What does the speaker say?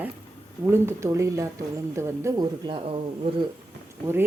உளுந்து தொழிலாத்த உளுந்து வந்து ஒரே.